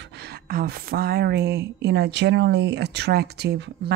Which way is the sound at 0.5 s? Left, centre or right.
Right.